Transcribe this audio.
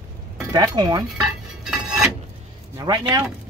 Back on. Now right now,